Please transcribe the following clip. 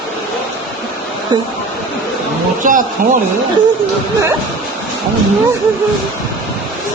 মোচা থোড়।